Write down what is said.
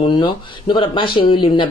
Moun non. Nou pa t ap mache rele m.